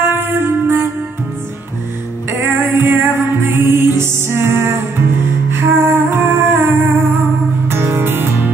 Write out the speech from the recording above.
Really meant, barely ever made a sound.